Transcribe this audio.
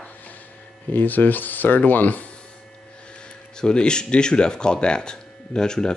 Here's a third one. So they should have caught that. That should have